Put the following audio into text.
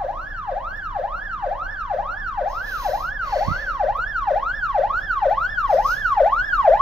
(no speech)